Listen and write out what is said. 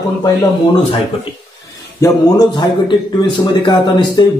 आपण पाहिलं मोनोझायगोटिक. या मोनोझायगोटिक ट्विन्स मध्ये काय आता दिसतंय?